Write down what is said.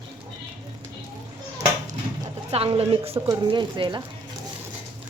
आता चांगलं मिक्स करून घ्यायचं याला.